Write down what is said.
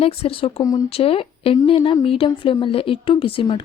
ಎಣ್ಣೆಗೆ ಸೇರಿಸೋಕ್ಕೂ ಮುಂಚೆ ಎಣ್ಣೆನ ಮೀಡಿಯಮ್ ಫ್ಲೇಮಲ್ಲೇ ಇಟ್ಟು ಬಿಸಿ.